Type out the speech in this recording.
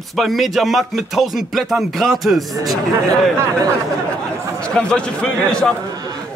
Beim Mediamarkt mit 1000 Blättern gratis. Ey. Ich kann solche Vögel nicht ab.